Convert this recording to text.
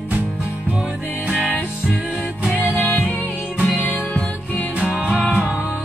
More than I should, that I ain't been looking all.